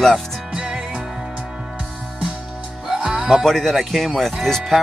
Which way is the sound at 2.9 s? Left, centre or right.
Centre.